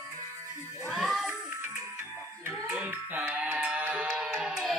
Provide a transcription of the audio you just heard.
One, two,